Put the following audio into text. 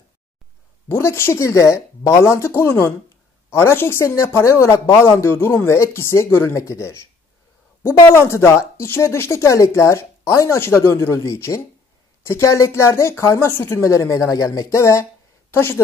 Buradaki şekilde bağlantı kolunun araç eksenine paralel olarak bağlandığı durum ve etkisi görülmektedir. Bu bağlantıda iç ve dış tekerlekler aynı açıda döndürüldüğü için tekerleklerde kayma sürtünmeleri meydana gelmekte ve taşıtın